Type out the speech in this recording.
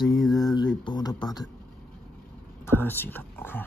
See the reboot button. Press it. Okay.